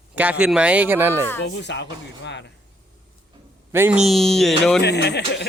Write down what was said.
กล้าขึ้นไหมแค่นั้นเลย กลัวผู้สาวคนอื่นว่านะ ไม่มีไอ้นนท์